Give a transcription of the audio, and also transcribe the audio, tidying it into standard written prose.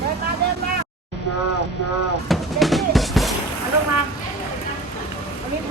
ดินมาเดินมา เดี๋ยวนี่ เอาลงมา วันนี้